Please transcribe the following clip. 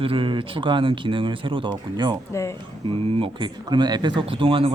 를 추가하는 기능을 새로 넣었군요. 네. 오케이. 그러면 앱에서 구동하는